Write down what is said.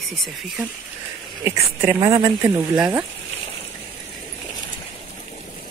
Si se fijan, extremadamente nublada.